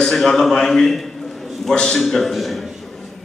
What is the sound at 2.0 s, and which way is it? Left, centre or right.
Speech, centre.